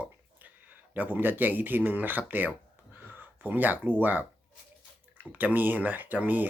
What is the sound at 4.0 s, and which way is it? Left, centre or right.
Speech, right.